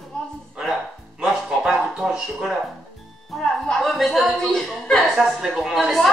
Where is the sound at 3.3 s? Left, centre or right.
Centre.